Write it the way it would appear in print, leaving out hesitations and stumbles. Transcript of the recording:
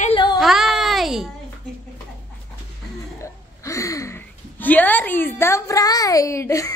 Hello. Hi. Here is the bride.